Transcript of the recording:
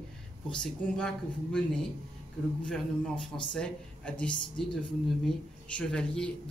Pour ces combats que vous menez que le gouvernement français a décidé de vous nommer chevalier.